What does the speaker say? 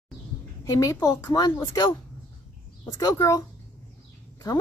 Hey, Maple, come on, let's go. Let's go, girl. Come